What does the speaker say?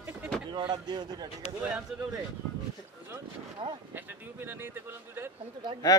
Order দিও দুইটা, ঠিক আছে? ওই আনছো কেউ রে? একটা ডিউপি না নিতে বললাম দুইটা। হ্যাঁ।